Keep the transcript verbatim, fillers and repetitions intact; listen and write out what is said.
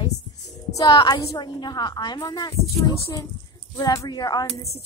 So I just want you to know how I'm on that situation. Whatever you're on the situation.